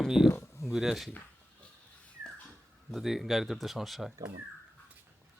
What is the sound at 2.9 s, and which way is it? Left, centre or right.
Speech, centre.